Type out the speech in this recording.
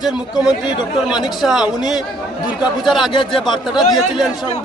মুখ্যমন্ত্রী ডক্টর মানিক সাহা উনি দুর্গাপূজার আগে যে বার্তাটা দিয়েছিলেন।